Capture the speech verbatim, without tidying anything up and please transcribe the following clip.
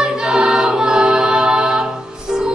Dała.